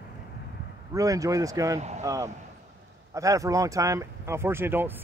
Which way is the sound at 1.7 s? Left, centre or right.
Right.